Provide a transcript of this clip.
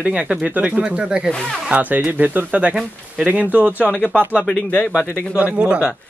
একটা ভেতরে একটু একটা দেখাই দিই। আচ্ছা, এই যে ভেতরটা দেখেন, এটা কিন্তু হচ্ছে অনেকে পাতলা পেডিং দেয়, বাট এটা কিন্তু অনেক মোটা।